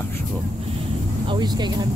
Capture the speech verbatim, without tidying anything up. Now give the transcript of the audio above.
Sure. Are we just going home?